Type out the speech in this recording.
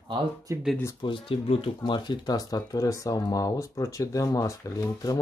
Alt tip de dispozitiv Bluetooth, cum ar fi tastatură sau mouse, procedăm astfel. Intrăm.